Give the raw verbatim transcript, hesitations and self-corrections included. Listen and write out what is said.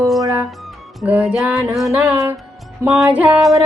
गजानना माझ्यावर.